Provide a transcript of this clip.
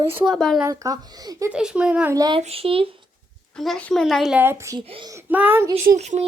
Słaba lalka. Jesteśmy najlepsi. Jesteśmy najlepsi. Mam 10.